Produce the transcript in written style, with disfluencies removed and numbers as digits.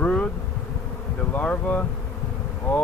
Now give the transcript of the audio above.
Brood, the larva.